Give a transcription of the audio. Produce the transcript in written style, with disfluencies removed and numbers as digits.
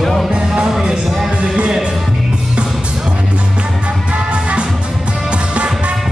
One man army is at it again.